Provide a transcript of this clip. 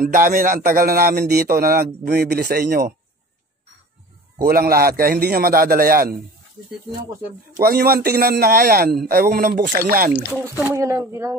Ang dami na, ang tagal na namin dito na bumibili sa inyo. Kulang lahat, kaya hindi nyo madadala yan. Titignan ko, sir. Huwag nyo man tingnan na nga yan. Ay, huwag mo nang buksan yan. Kung gusto mo yun ang bilang.